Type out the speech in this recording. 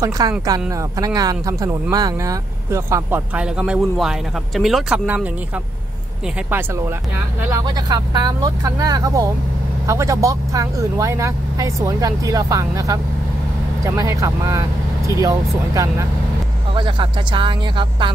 ค่อนข้างกันพนักงานทำถนนมากนะเพื่อความปลอดภัยแล้วก็ไม่วุ่นวายนะครับ จะมีรถขับนำอย่างนี้ครับ นี่ให้ป้าย slow แล้วนะแล้วเราก็จะขับตามรถคันหน้าครับผมเขาก็จะบล็อกทางอื่นไว้นะ ให้สวนกันทีละฝั่งนะครับ จะไม่ให้ขับมาทีเดียวสวนกันนะเขาก็จะขับช้าๆอย่างเงี้ยครับตาม